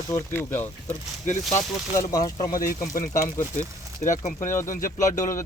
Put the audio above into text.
वरती उभे आहोत. तर गेली 7 वर्ष झालं महाराष्ट्रामध्ये ही कंपनी काम करते. तर या कंपनीमधून जे प्लॉट डेव्हलप.